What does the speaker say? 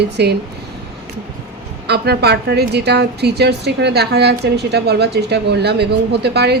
আপনার পার্টনারের যেটা ফিচার্স এখানে দেখা যাচ্ছে আমি সেটা বলবার চেষ্টা করলাম। এবং হতে পারে।